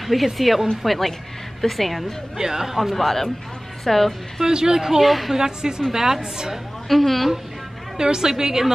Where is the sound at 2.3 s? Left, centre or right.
Centre.